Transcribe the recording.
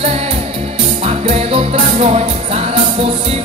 Ma credo tra noi sarà possibile.